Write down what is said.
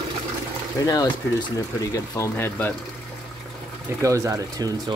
Right now it's producing a pretty good foam head, but it goes out of tune so